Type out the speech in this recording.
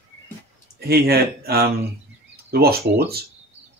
He had the washboards.